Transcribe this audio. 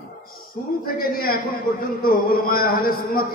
শুরু থেকে নিয়ে এখন পর্যন্ত ওলামায়ে আহলে সুন্নাত।